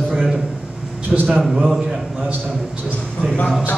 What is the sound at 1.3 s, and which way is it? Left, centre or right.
Speech, centre.